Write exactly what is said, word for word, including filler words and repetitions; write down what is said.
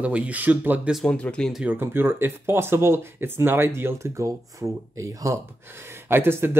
The way, you should plug this one directly into your computer if possible. It's not ideal to go through a hub. I tested